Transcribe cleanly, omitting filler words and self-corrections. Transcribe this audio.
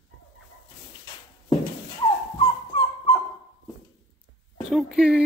It's okay.